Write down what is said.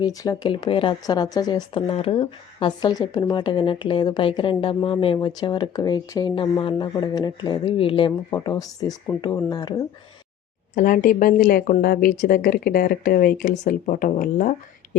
బీచ్లోకి వెళ్ళిపోయి రచ్చ రచ్చ చేస్తున్నారు. అస్సలు చెప్పిన మాట వినట్లేదు. పైకి రండమ్మా, మేము వచ్చే వరకు వెయిట్ చేయండి అమ్మా అన్నా కూడా వినట్లేదు. వీళ్ళేమో ఫొటోస్ తీసుకుంటూ ఉన్నారు. ఎలాంటి ఇబ్బంది లేకుండా బీచ్ దగ్గరికి డైరెక్ట్గా వెహికల్స్ వెళ్ళిపోవటం వల్ల.